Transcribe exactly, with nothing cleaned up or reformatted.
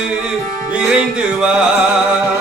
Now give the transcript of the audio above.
விரைந்து வா.